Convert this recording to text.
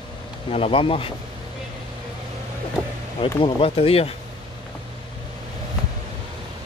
En Alabama. A ver cómo nos va este día.